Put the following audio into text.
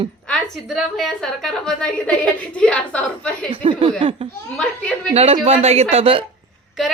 ಆ ಸಿದ್ದರಾಮಯ್ಯ ಸರ್ಕಾರ ಬಂದಾಗಿದೆ ಏನೈತಿ, 2000 ರೂಪಾಯಿ ಐತಿ ನಿಮಗ. ಮತ್ತೇನ್ ಬೇಕು? ನಡಕ್ ಬಂದಾಗಿತ್ತದು.